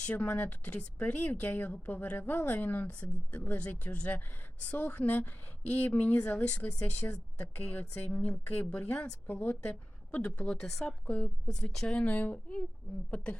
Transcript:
Ще в мене тут ріс перів, я його повиривала, він он лежить уже, сохне. І мені залишилося ще такий оцей мілкий бур'ян сполоти. Буду полоти сапкою звичайною і потихеньку.